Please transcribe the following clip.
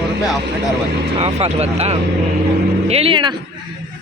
ರೂಪಾಯಿ, half plate 60. Half 60ಆ? ಹೇಳಿ ಅಣ್ಣ.